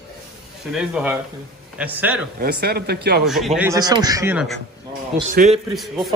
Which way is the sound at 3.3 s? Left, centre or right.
Centre.